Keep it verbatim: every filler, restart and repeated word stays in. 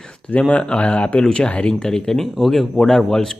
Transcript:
તો તેમાં આપેલું છે હાયરિંગ તરીકેની, ઓકે, પોડાર વર્લ્ડ.